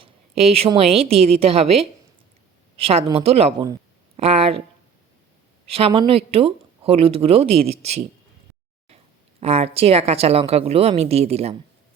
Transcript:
এই সময়েই দিয়ে দিতে হবে স্বাদ মতো লবণ, আর সামান্য একটু হলুদ গুঁড়োও দিয়ে দিচ্ছি। আর চেরা কাঁচা লঙ্কাগুলো আমি দিয়ে দিলাম।